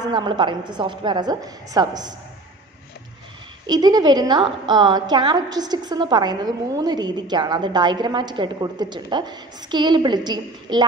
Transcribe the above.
നമ്മൾ പറയുന്നത് software as A service. ഇതിന് വരുന്ന ക്യാരക്ടറിസ്റ്റിക്സ് എന്ന് പറയുന്നത് മൂന്ന് രീതിക്കാണ്. അത് ഡയഗ്രമാറ്റിക് ആയിട്ട് കൊടുത്തിട്ടുണ്ട്. സ്കേലബിലിറ്റി,